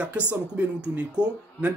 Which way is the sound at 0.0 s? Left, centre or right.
Centre.